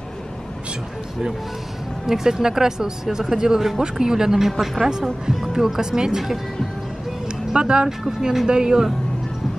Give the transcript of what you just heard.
Все, берем. Я, кстати, накрасилась. Я заходила в Рягушку, Юля, она мне подкрасила, купила косметики. Подарочков мне надарила.